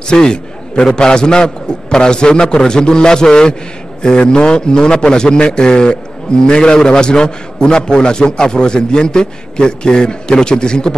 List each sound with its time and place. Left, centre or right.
0.1 s a man's voice: centre